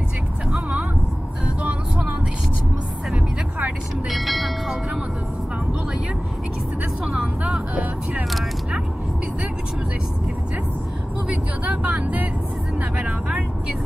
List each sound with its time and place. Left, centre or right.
1.6 s vehicle: right
4.1 s music: centre
7.1 s vehicle: right
8.1 s single-lens reflex camera: centre
11.2 s vehicle: right